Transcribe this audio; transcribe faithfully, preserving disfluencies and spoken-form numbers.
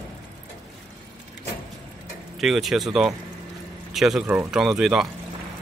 这个切丝刀，切丝口张的最大。